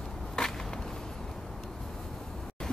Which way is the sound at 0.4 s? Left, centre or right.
Left.